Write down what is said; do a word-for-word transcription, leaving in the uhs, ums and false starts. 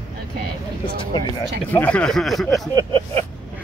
Okay, people, let's check it out.